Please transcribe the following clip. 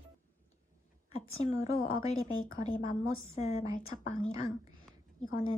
아침으로 어글리 베이커리 맘모스 말차빵이랑 이거는